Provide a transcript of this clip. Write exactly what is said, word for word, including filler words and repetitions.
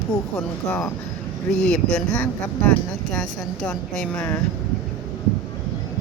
ผู้คนก็ รีบเดินทางกลับบ้านเนาะจ้าสัญจรไปมา